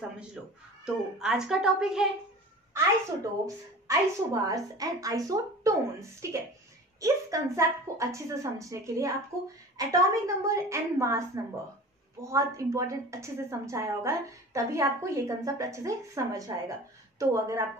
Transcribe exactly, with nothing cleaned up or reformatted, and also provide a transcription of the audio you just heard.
समझ लो। तो आज का टॉपिक है isotopes, isobars and isotones. ठीक है, इस कंसेप्ट को अच्छे से समझने के लिए आपको atomic number and mass number बहुत इंपॉर्टेंट अच्छे से समझाया होगा, तभी आपको ये कंसेप्ट अच्छे से समझ आएगा। तो अगर आपको